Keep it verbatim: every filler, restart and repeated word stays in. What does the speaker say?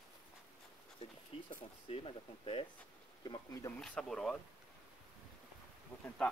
É difícil acontecer, mas acontece. Porque é uma comida muito saborosa. Vou tentar.